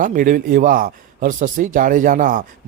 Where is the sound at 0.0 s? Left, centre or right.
Right.